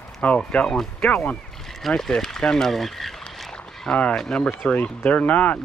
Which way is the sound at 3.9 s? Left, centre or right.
Left.